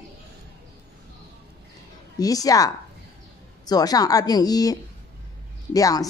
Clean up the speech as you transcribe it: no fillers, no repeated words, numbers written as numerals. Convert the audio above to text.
一下左上2并1，两。